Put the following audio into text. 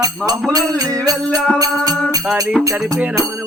మమ్ములల్లి వెళ్ళావా? కానీ చనిపోయిన మన.